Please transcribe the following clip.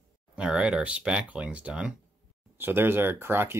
All right, our spackling's done. So there's our Crocky